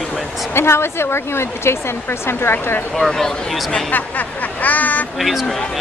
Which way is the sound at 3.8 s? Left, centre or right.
Left.